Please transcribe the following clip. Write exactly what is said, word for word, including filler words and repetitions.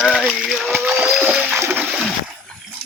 Ayun.